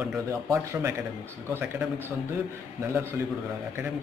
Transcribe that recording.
பண்ணுறது apart from academics, because academics வந்து நல்லா சொல்லிக் கொடுக்குறாங்க. அகாடமிக்ஸ்.